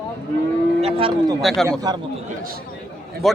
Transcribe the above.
দেখার মতো ভাই, দেখার মতো। দেখার মতো জিনিস।